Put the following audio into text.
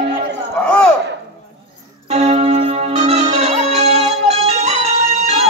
(no speech)